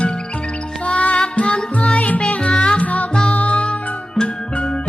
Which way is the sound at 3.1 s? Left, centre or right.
Left.